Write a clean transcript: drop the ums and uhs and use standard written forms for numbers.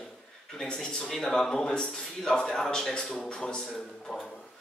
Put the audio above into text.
Du denkst nicht zu reden, aber murmelst viel. Auf der Arbeit schlägst du Purzelbäume.